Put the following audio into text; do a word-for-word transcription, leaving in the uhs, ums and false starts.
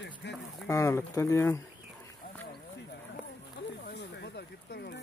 Aralykda diýen.